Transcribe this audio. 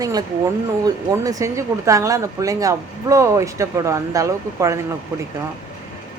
குழந்தைங்களுக்கு ஒன்று ஒன்று செஞ்சு கொடுத்தாங்களா அந்த பிள்ளைங்க அவ்வளோ இஷ்டப்படும். அந்த அளவுக்கு குழந்தைங்களுக்கு பிடிக்கும்.